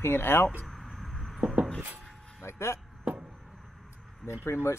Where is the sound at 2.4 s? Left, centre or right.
Left.